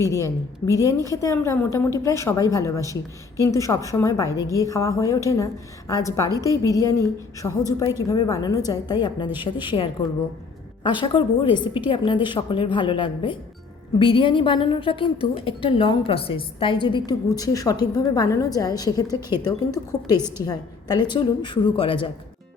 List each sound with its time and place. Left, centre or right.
0.1 s a woman's voice: centre
20.1 s a woman's voice: centre
20.4 s a woman's voice: centre